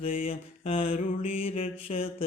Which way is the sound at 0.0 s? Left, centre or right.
Left.